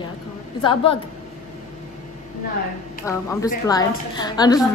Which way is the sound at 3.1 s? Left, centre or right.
Centre.